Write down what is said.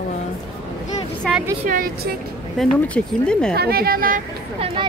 Dur sen de şöyle çek. Ben de onu çekeyim değil mi? Kameralar.